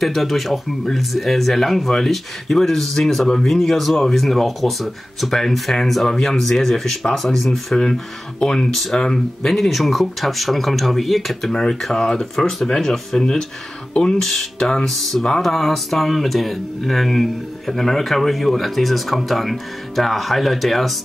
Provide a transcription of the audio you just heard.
Dadurch auch sehr, sehr langweilig. Wir beide sehen es aber weniger so, aber wir sind aber auch große Superhelden-Fans, aber wir haben sehr, sehr viel Spaß an diesem Film. Und wenn ihr den schon geguckt habt, schreibt in die Kommentare, wie ihr Captain America The First Avenger findet. Und das war das dann mit dem Captain America Review und als nächstes kommt dann der Highlight der ersten.